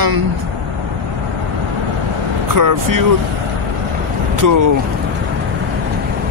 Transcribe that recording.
Curfew to.